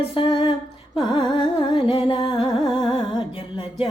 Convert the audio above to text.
സമാനന. Jalaja.